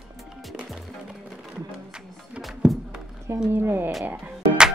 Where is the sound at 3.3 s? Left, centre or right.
Right.